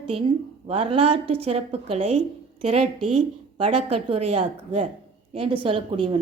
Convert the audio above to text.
வரலாற்று சிறப்புகளை திரட்டி படக்கட்டுரையாக்குக என்று சொல்லக்கூடியவன்.